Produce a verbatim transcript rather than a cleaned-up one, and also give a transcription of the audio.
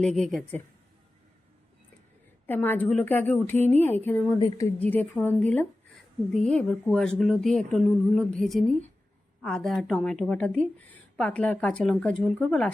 লেগে গেছে। তাই মাছগুলোকে আগে উঠিয়ে নিয়ে এখানের মধ্যে একটু জিরে ফোড়ন দিলাম, দিয়ে এবার কুয়াশগুলো দিয়ে একটু নুন হলুদ ভেজে নিয়ে আদা আর টমেটো বাটা দিয়ে পাতলা কাঁচা লঙ্কা ঝোল করবো। লাস্ট।